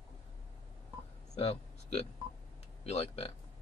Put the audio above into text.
So, it's good. We like that.